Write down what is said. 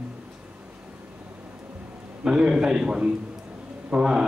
มันเริ่มได้ผล เพราะว่า